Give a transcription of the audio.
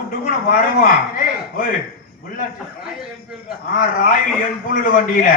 டுக்குன்னு வருவான். ஓய். Bullet. Royal Enfield வண்டியில.